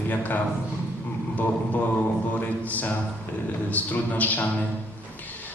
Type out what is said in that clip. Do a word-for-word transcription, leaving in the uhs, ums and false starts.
Яка бо- бо- бореться з труднощами.